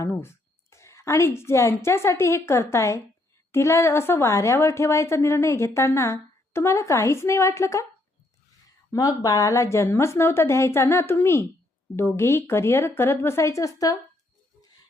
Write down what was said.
माणूस आणि ज्यांच्यासाठी हे करताय तिला असं वाऱ्यावर ठेवायचा निर्णय घेताना तुम्हाला काहीच नाही वाटलं का? मग बाळाला जन्मच नव्हता द्यायचा ना तुम्ही. दोघेही करिअर करत बसायचं असतं.